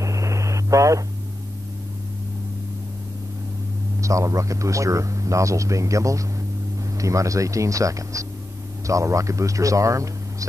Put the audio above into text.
5. Solid rocket booster nozzles being gimbaled. T minus 18 seconds. Solid rocket boosters armed.